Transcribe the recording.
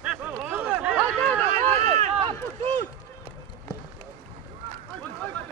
Haide, haide!